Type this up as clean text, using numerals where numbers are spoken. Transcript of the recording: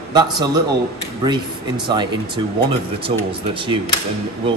That's a little brief insight into one of the tools that's used, and we'll